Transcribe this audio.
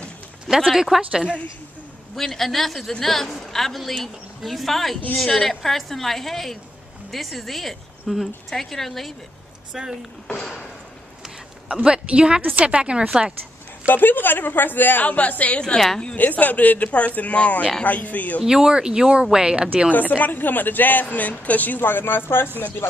That's a good question. When enough is enough, I believe you fight. You show that person like, hey, this is it. Take it or leave it. So, but you have to step back and reflect. But people got different personalities. I was about to say it's up to you. It's up to the person's mind, how you feel. Your way of dealing with it. Somebody can come up to Jasmine because she's like a nice person and be like,